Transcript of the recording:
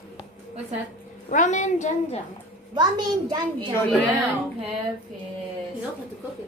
What's that? Ramen doenjang. Ramen doenjang. Adrian have his. You know how to cook it.